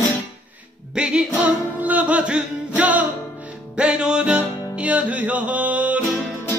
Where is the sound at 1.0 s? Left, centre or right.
Centre.